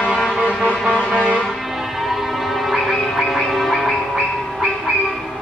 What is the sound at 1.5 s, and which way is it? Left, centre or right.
Music, centre.